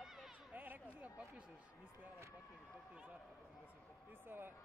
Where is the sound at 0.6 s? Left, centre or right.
Right.